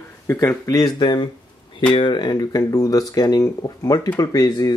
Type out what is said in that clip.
You can place them here and you can do the scanning of multiple pages.